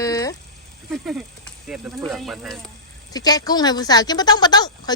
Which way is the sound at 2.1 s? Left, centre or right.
Centre.